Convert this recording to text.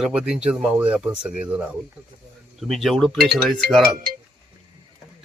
छत्रपतींचेच मावळे आपण सगळेजण आहोत. तुम्ही जेवढं प्रेशराईज कराल.